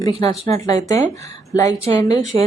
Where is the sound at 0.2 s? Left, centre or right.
Centre.